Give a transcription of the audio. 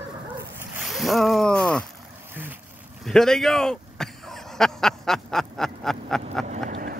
No. Here they go.